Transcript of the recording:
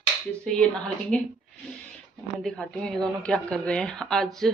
जिससे ये नहा लेंगे। मैं दिखाती हूँ ये दोनों क्या कर रहे हैं। आज।